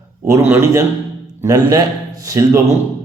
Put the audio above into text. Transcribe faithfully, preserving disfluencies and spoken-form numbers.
ஒரு மனிதன் நல்ல செல்வமும்.